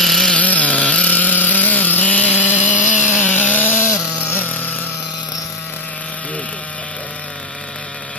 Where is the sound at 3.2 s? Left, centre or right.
Left.